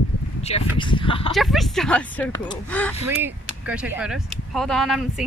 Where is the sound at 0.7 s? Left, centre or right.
Centre.